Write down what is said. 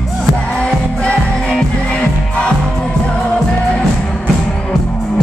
Bang, bang, bang on the door.